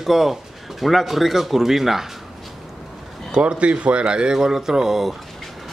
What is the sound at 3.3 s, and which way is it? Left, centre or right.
Speech, right.